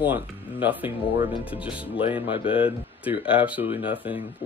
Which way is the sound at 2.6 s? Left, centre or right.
Centre.